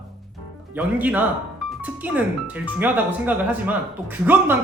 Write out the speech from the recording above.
연기나 특기는 제일 중요하다고 생각을 하지만 또 그것만.